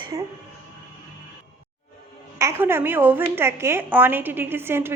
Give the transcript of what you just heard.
এখন আমি ওভেনটাকে 180 ডিগ্রি।